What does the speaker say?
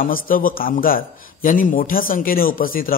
ग्रामस्थ व कामगार यांनी मोठ्या संख्येने उपस्थित.